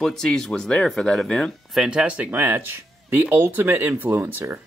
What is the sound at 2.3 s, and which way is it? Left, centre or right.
Speech, right.